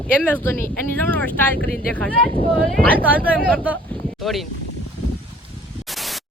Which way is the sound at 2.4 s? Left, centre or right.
Right.